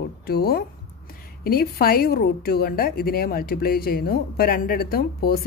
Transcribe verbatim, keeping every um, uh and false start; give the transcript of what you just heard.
Root two. ഇനി five root two കൊണ്ട് ഇതിനെ മൾട്ടിപ്ലൈ ചെയ്യുന്നു. ഇപ്പോൾ രണ്ടിടത്തും പോസിറ്റീവ്.